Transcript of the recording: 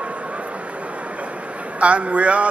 And we are